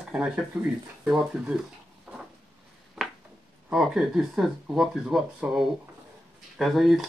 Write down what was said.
And I have to eat. What is this? Okay, this says what is what, so as I eat.